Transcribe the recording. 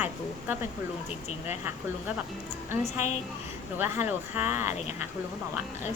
ายปุ๊บก็เป็นคุณลุงจริง ๆ ด้วยค่ะ คุณลุงก็แบบเออใช่หนูก็ฮัลโหลค่ะอะไรเงี้ยค่ะ คุณลุงก็บอกว่าเออ